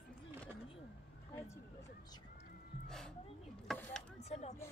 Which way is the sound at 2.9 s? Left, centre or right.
Centre.